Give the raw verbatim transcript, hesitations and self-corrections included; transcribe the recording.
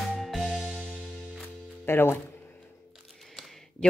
Pero bueno. Yo